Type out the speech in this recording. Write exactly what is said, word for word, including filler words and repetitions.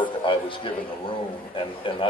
I was given the room, and, and I.